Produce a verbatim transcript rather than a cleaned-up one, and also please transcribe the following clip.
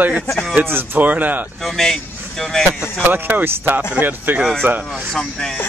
Like it's, it's just pouring out. To make, to make, I like how we stopped and we had to figure this out. Something.